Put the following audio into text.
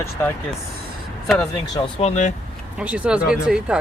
Tak, jest coraz większe osłony. Właśnie coraz więcej, tak.